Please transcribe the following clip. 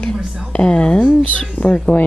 And we're going